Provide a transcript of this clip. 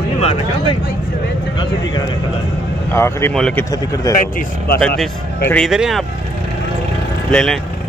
आखिरी मोल कितने तक दे? 35। 35 खरीद रहे हैं आप? ले लें।